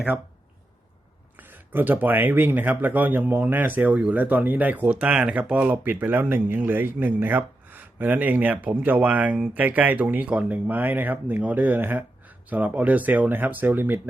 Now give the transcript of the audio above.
นะครับ ก็จะปล่อยให้วิ่งนะครับ แล้วก็ยังมองหน้า sell อยู่และตอนนี้ได้โควต้านะครับ เพราะเราปิดไปแล้ว1ยังเหลืออีก1นะครับ เพราะฉะนั้นเองเนี่ยผมจะวางใกล้ๆตรงนี้ก่อน 1 ไม้นะครับ1ออเดอร์นะฮะสำหรับออเดอร์ sell นะครับ sell limit.